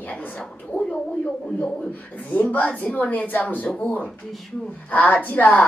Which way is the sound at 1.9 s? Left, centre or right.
Left.